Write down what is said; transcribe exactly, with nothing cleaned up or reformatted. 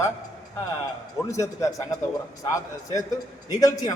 ஒன்று சேர்த்துட்டார் சங்கத்தை பூரா சா சேர்த்து நிகழ்ச்சி.